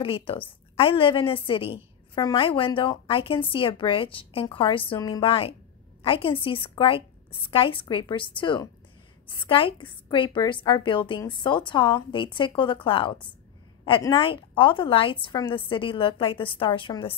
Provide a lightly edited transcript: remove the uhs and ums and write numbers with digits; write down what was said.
Carlitos. I live in a city. From my window, I can see a bridge and cars zooming by. I can see skyscrapers too. Skyscrapers are buildings so tall they tickle the clouds. At night, all the lights from the city look like the stars from the